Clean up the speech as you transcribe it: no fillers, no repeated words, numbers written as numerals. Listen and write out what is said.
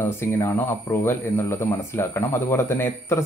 നഴ്സിംഗിനാണോ approval എന്നുള്ളത് മനസ്സിലാക്കണം. അതുപോലെ തന്നെ എത്ര